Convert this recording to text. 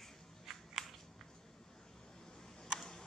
(no speech)